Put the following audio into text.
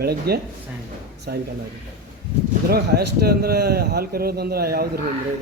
ಬೆಳಗ್ಗೆ ಸಾಯಂಕಾಲ. ಸಾಯಂಕಾಲ ರೀ. ಇದ್ರೊಳಗೆ ಹೈಯೆಸ್ಟ್ ಅಂದ್ರೆ ಹಾಲು ಕರೆಯೋದಂದ್ರೆ ಯಾವ್ದು ರೀ? ಅಂದ್ರೆ?